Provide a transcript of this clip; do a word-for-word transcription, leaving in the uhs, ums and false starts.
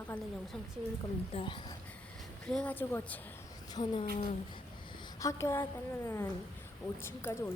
올라가는 영상 찍을 겁니다. 그래가지고 제, 저는 학교 때는 오 층까지.